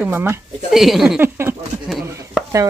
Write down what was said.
Tu mamá. Sí. Está.